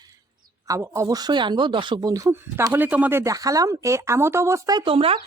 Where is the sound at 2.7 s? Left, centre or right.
Right.